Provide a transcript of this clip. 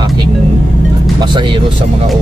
Aking pasahero sa mga